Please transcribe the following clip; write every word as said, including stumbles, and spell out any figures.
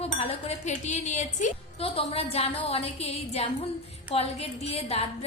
ভালো করে ফেটিয়ে নিয়েছি। তো তোমরা জানো অনেকেই যেমন কলগেট দিয়ে দাঁত।